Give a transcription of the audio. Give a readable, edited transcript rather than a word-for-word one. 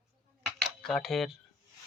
কাঠের।